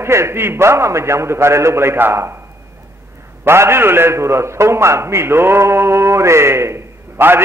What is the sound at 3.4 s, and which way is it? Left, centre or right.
A man's voice, right.